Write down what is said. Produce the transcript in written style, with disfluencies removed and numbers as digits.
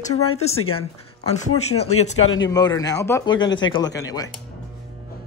To ride this again. Unfortunately, it's got a new motor now, but we're going to take a look anyway.